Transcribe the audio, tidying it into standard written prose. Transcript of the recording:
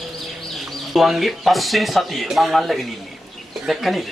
දරුවන්ගේ පස්වෙනි සතිය මං අල්ලගෙන ඉන්නේ. දැක්ක නේද?